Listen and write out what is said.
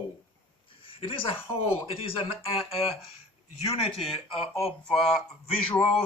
It is a whole, it is a unity of visual.